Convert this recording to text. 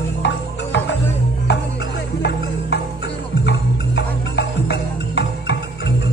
(no speech)